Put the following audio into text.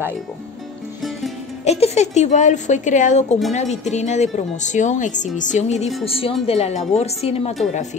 Este festival fue creado como una vitrina de promoción, exhibición y difusión de la labor cinematográfica.